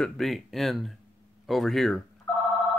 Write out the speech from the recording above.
Should be in over here.